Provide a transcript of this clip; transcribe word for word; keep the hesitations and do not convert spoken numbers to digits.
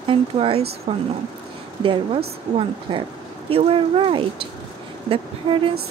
and twice for no. There was one clap. You were right. The parents.